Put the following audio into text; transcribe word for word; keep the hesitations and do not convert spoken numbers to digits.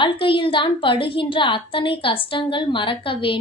வாழ்க்கையில்தான் படுகின்ற அத்தனை கஷ்டங்கள் மறக்க வேண்டும்.